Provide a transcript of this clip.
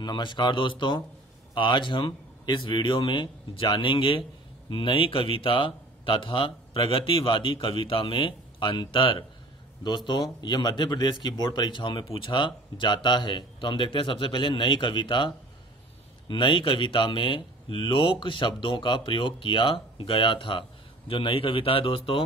नमस्कार दोस्तों, आज हम इस वीडियो में जानेंगे नई कविता तथा प्रगतिवादी कविता में अंतर। दोस्तों, ये मध्य प्रदेश की बोर्ड परीक्षाओं में पूछा जाता है। तो हम देखते हैं सबसे पहले नई कविता। नई कविता में लोक शब्दों का प्रयोग किया गया था। जो नई कविता है दोस्तों,